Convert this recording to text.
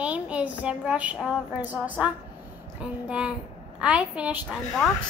Name is Zebrush L. Verzosa, and then I finished unbox.